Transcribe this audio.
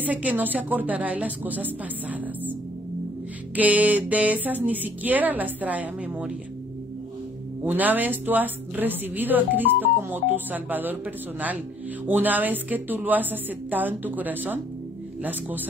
Que no se acordará de las cosas pasadas, que de esas ni siquiera las trae a memoria. Una vez tú has recibido a Cristo como tu Salvador personal, una vez que tú lo has aceptado en tu corazón, las cosas